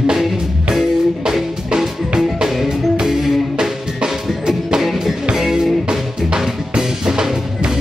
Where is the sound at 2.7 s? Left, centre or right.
Right.